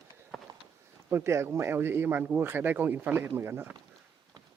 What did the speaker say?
ตั้งแต่กูมาแอ่วจะอี้มัน กูก็ใค่ได้กล้องอินฟราเรดเหมือนกั๋นเนาะ